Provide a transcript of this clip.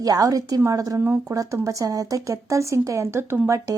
ಯಾವ ರೀತಿ ಮಾಡಿದ್ರೂ ಕೂಡ ತುಂಬ ಚೆನ್ನಾಗಿರುತ್ತೆ. ಕೆತ್ತಲ್ಸಿನ್ಕಾಯಿ ಅಂತೂ ತುಂಬ.